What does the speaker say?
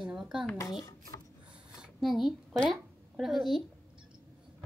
わかんない。何これ？これ欲しい？